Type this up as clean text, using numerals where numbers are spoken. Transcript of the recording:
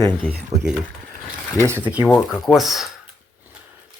Маленький пакетик. Есть вот такий вот кокос.